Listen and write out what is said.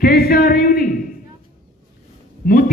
Keisha Reuni. Muti.